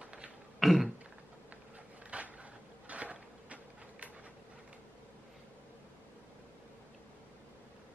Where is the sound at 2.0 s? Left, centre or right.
Right.